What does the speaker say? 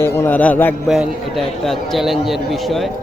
ওনারা রাখবেন, এটা একটা চ্যালেঞ্জের বিষয়।